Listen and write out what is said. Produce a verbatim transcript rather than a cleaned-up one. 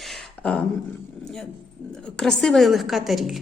Красива і легка таріль.